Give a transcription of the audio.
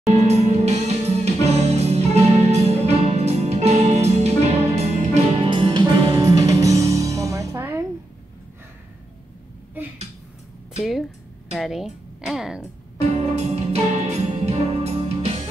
One more time. 2, ready, and.